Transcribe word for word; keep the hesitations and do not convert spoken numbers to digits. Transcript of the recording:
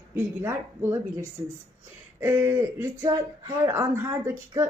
Bilgiler bulabilirsiniz. E, ritüel her an her dakika.